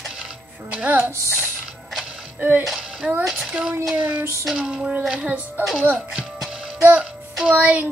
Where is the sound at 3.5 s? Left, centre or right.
Centre.